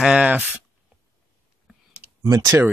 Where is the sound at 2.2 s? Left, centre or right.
Right.